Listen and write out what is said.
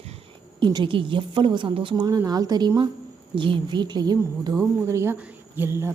இன்றைக்கு எவ்வளவு சந்தோஷமான நாள் தெரியுமா? என் வீட்லேயே முதலையாக எல்லா.